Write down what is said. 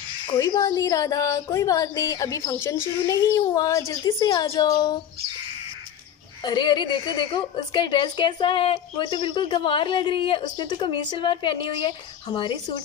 कोई बात नहीं राधा, कोई बात नहीं, अभी फंक्शन शुरू नहीं हुआ, जल्दी से आ जाओ। अरे अरे देखो देखो उसका ड्रेस कैसा है, वो तो बिल्कुल गंवार लग रही है, उसने तो कमीज शलवार पहनी हुई है। हमारे सूट।